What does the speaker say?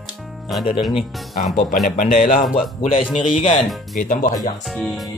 Ada dalam ni. Hampa pandai-pandai lah buat gulai sendiri kan. Okey, tambah ayam sikit.